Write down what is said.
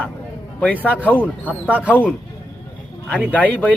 पैसा खाऊन, हप्ता खाऊन आणि गाई बैल.